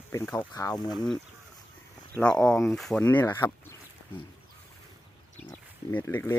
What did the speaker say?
เป็นขาวๆเหมือน ละอองฝนนี่แหละครับ เม็ดเล็กๆ